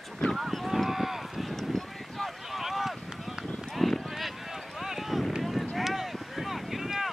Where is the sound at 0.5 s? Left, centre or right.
Centre.